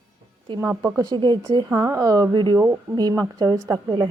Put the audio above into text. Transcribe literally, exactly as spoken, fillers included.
ती मापं कशी घ्यायची हा व्हिडिओ मी मागच्या वेळेस टाकलेला आहे.